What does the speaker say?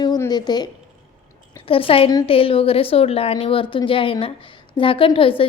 होऊन देते. तर साईडने तेल वगैरे सोडलं आणि वरतून जे आहे ना झाकण ठेवायचं.